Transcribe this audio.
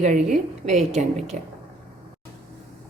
കഴുകി വേവിക്കാൻ വയ്ക്കാം.